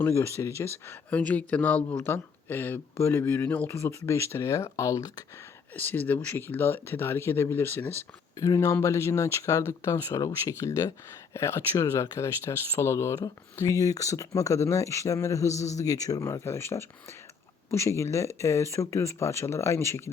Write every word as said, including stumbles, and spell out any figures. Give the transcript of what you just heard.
Bunu göstereceğiz. Öncelikle Nalbur'dan e, böyle bir ürünü otuz otuz beş liraya aldık. Siz de bu şekilde tedarik edebilirsiniz. Ürünü ambalajından çıkardıktan sonra bu şekilde e, açıyoruz arkadaşlar sola doğru. Videoyu kısa tutmak adına işlemleri hızlı hızlı geçiyorum arkadaşlar. Bu şekilde e, söktüğünüz parçaları aynı şekilde